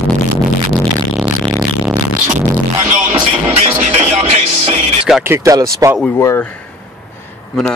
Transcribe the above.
Just got kicked out of the spot we were. I'm gonna